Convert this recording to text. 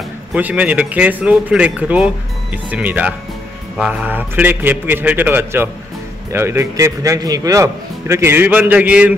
보시면 이렇게 스노우플레이크도 있습니다. 와, 플레이크 예쁘게 잘 들어갔죠? 이렇게 분양 중이고요. 이렇게 일반적인